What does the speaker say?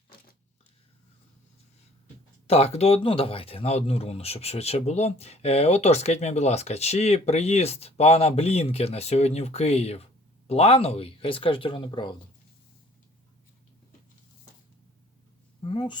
Так, до одну давайте, на одну руну, щоб швидше було. Отож, скажіть мені, будь ласка, чи приїзд пана Блінкена сьогодні в Київ плановий? Хай скажуть руни правду. Ну,